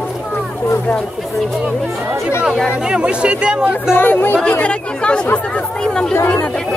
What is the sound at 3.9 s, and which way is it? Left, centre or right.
Speech, left.